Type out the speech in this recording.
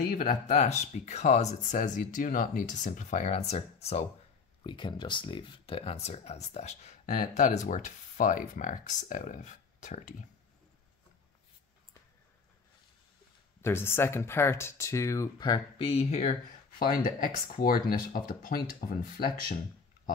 Leave it at that because it says you do not need to simplify your answer, so we can just leave the answer as that. That is worth 5 marks out of 30. There's a second part to part B here. Find the x-coordinate of the point of inflection.